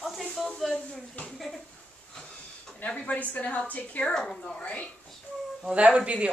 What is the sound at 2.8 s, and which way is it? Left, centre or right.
A woman's voice, left.